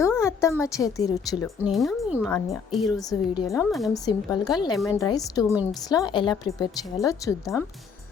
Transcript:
అత్తమ్మ చేతి రుచులు. నేను మీ మాన్య. ఈరోజు వీడియోలో మనం సింపుల్గా లెమన్ రైస్ 2 మినిట్స్లో ఎలా ప్రిపేర్ చేయాలో చూద్దాం.